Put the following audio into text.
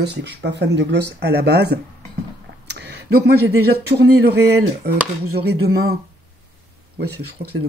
Et que je suis pas fan de gloss à la base. Donc moi j'ai déjà tourné le réel que vous aurez demain. Ouais, je crois que c'est demain.